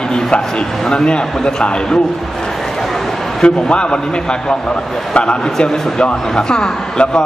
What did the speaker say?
LED flash อีกเพราะฉะนั้นเนี่ยคุณจะถ่ายรูป คือผมว่าวันนี้ไม่แพ้กล้องแล้วล่ะ8ล้านพิกเซลนี่สุดยอดนะครับ ค่ะ แล้วก็